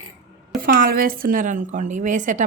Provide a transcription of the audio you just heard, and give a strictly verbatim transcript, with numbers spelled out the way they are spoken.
Fall వేస్తున్నారు అనుకోండి, వేసేటప్పుడు.